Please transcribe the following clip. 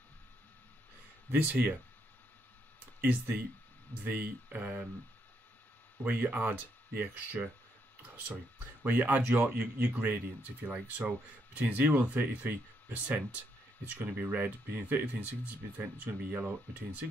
This here is the where you add the extra, sorry, where you add your gradients, if you like. So between 0 and 33%, it's going to be red. Between 33 and 60%, it's going to be yellow. Between